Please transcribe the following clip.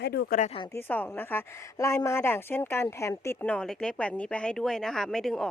ให้ดูกระถางที่2นะคะ ลายมาด่างเช่นกันแถมติดหน่อเล็กๆ แบบนี้ไปให้ด้วยนะคะ ไม่ดึงออก